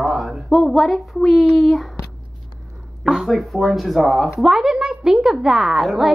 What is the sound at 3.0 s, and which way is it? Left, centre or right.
Speech, centre.